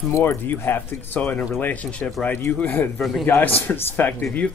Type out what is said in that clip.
More do you have to, so in a relationship, right, you, from the guy's perspective, you have